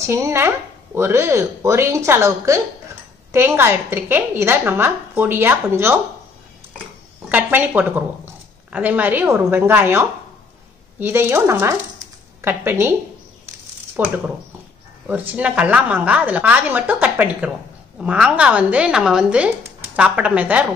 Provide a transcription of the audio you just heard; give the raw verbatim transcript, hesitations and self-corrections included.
சின்ன ஒரு ஒரு இன்ச் அளவுக்கு தேங்காய் எடுத்திருக்கேன். இதை நம்ம பொடியாக கொஞ்சம் கட் பண்ணி போட்டுக்கிடுவோம். அதே மாதிரி ஒரு வெங்காயம், இதையும் நம்ம கட் பண்ணி போட்டுக்கிறோம். ஒரு சின்ன கல்லா மாங்காய், அதில் பாதி மட்டும் கட் பண்ணிக்கிறோம். மாங்காய் வந்து நம்ம வந்து சாப்பிட மீத.